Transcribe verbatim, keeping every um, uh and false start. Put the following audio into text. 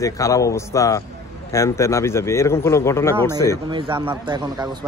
যে খারাপ অবস্থা, হ্যান ত্যান আবি যাবে, এরকম কোনো ঘটনা ঘটছে? এরকমই যে আমার তো এখন কাগজ।